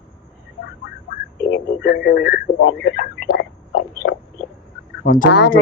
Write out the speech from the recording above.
ఏంటి గిందు ఇవన్నీ అట్లా. పంచమాచ.